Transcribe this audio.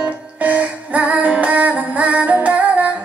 나나나나나나나.